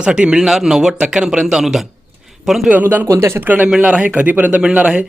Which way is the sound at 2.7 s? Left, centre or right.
Right.